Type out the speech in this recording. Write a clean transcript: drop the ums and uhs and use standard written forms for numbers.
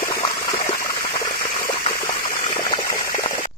(no speech)